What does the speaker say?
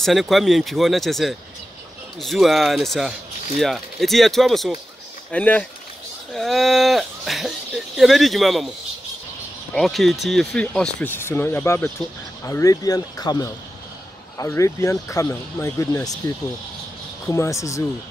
Sane Kwame Antwi hɔ na kyerɛ sɛ zoo a ne saa. Yeah. Eti yɛtoa mo so. Ɛnɛ yɛbɛdi dwuma ama mo. Okay, ti yɛfiri ostrich so no yɛaba abɛto Arabian camel. Arabian camel, my goodness people. Kumasi Zoo.